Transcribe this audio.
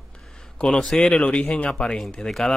Conocer el origen aparente de cada